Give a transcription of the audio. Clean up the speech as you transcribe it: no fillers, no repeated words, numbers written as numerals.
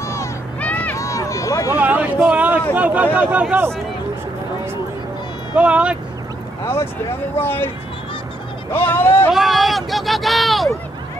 Go, Alex, go, Alex, go, go, go, go, go! Go, Alex! Alex, down the right. Go, Alex! Go, Alex! Go, go, go!